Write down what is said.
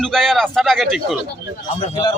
ঢুকাইয়া রাস্তাটাকে ঠিক করুক।